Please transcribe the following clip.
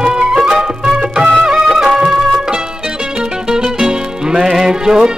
मैं जो।